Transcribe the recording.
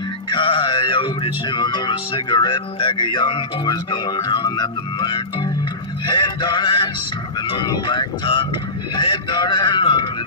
Coyote chewing on a cigarette, pack of young boys going howling at the moon. Hey, darling, sleeping on the blacktop. Hey, darling, running.